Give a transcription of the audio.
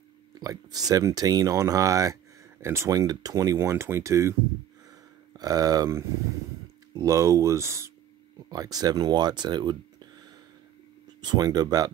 like 17 on high and swing to 21, 22. Low was like 7 watts, and it would swing to about